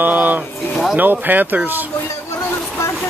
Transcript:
No Panthers.